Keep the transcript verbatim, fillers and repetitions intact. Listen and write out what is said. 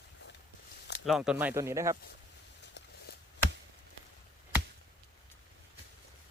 ลองต้นไม้ต้นนี้นะครับ